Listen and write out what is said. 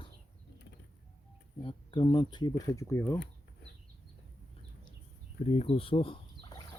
약간만 투입을 해주고요. 그리고서.